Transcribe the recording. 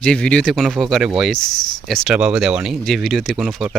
যে ভিডিওতে কোনো প্রকারের ভয়েস এক্সট্রাভাবে দেওয়া নেই, যে ভিডিওতে কোনো প্রকার।